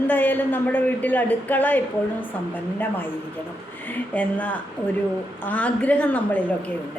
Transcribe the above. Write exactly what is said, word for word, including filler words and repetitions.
എന്തായാലും നമ്മുടെ വീട്ടിൽ അടുക്കള എപ്പോഴും സമ്പന്നമായിരിക്കണം എന്ന ഒരു ആഗ്രഹം നമ്മളിലൊക്കെയുണ്ട്.